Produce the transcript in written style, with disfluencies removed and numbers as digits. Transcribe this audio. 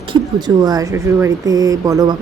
লক্ষ্মী পুজো আর শ্বশুরবাড়িতে বলো।